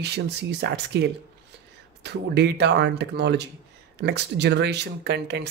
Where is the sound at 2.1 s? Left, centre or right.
Right.